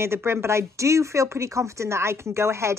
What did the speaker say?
The brim, but I do feel pretty confident that I can go ahead